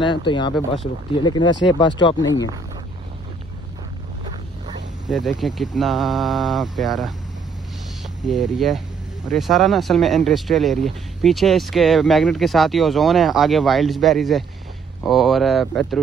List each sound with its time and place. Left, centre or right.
0.0 s speech: centre
5.1 s speech: centre
8.3 s speech: centre